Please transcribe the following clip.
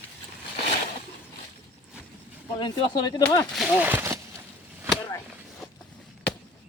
Pag ito ito ha. Oh. Aray.